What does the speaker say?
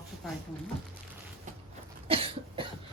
Pardon.